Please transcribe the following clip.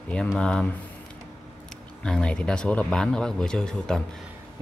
Thì em hàng này thì đa số là bán các bác vừa chơi sưu tầm.